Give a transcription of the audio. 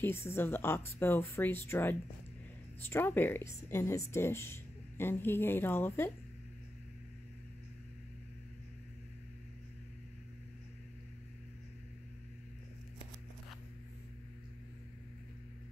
Pieces of the Oxbow freeze-dried strawberries in his dish, and he ate all of it.